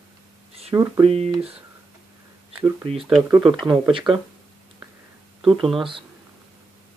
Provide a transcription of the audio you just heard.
Сюрприз. Сюрприз. Так, тут вот кнопочка. Тут у нас.